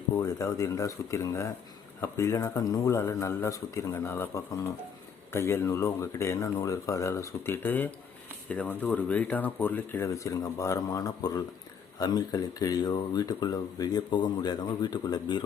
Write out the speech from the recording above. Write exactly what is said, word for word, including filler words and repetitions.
ஏதாவது இருந்தால் சுற்றிடுங்க. அப்படி இல்லைனாக்கா நூலால் நல்லா சுற்றிடுங்க. நாலா பக்கமும் தையல் நூலோ உங்கள்கிட்ட என்ன நூல் இருக்கோ அதால் சுற்றிட்டு இதை வந்து ஒரு வெயிட்டான பொருளை கீழே வச்சுருங்க. பாரமான பொருள், அம்மிக்கல் கீழேயோ, வீட்டுக்குள்ளே வெளியே போக முடியாதவங்க வீட்டுக்குள்ளே பீரோ.